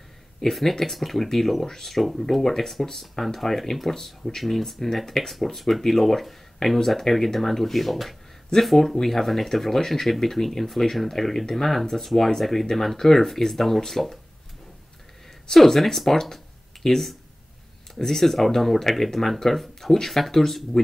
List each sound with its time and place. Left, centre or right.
0.4 s speech: centre
15.5 s speech: centre